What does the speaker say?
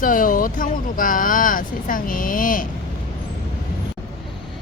있어요. 탕후루가 세상에.